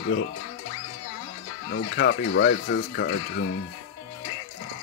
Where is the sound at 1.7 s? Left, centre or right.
Left.